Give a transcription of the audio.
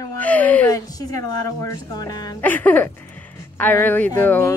But she's got a lot of orders going on. I really do.